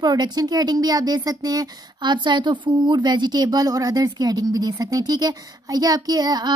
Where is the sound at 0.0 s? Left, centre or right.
Right.